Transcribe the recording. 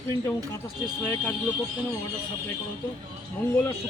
Print এবং কাঁথা stitch সেলাইয়ের কাজগুলো করতেন এবং অর্ডার সাপ্লাই করা হতো। মঙ্গল আর।